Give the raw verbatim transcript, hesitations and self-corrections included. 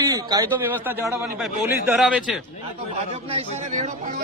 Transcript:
કાયદો વ્યવસ્થા જાળવવાની ભાઈ પોલીસ ધરાવે છે. ભાજપના ઇશારે રેડો.